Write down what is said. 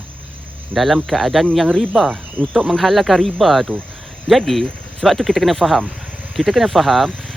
Dalam keadaan yang riba, untuk menghalalkan riba tu. Jadi sebab tu kita kena faham. Kita kena faham.